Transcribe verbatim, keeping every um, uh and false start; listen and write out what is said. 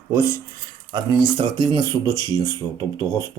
Ось адміністративне судочинство, тобто.